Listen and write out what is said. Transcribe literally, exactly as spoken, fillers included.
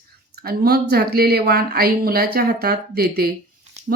आणि मग झाकलेले वाण आई मुलाच्या हातात देते.